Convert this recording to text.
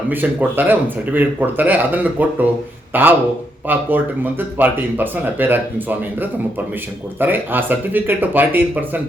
Permission ಕೊಡ್ತಾರೆ, ಒಂದು certificate ಕೊಡ್ತಾರೆ. ಅದನ್ನು ಕೊಟ್ಟು ತಾವು ಕೋರ್ಟಿನ ಮುಂದೆ party in person appear ಆಗ್ತೀನಿ ಸ್ವಾಮಿ ಅಂದರೆ ತಮ್ಮ ಪರ್ಮಿಷನ್ ಕೊಡ್ತಾರೆ. ಆ certificate party in person.